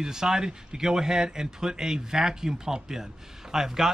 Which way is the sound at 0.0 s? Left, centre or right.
Centre.